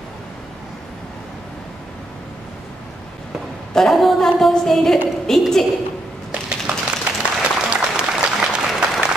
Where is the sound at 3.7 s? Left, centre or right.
Centre.